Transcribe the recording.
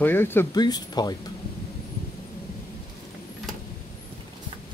Toyota boost pipe.